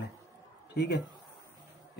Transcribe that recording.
ठीक है।